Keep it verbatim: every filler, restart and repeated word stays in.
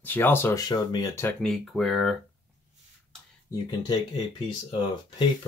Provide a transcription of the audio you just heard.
She also showed me a technique where you can take a piece of paper.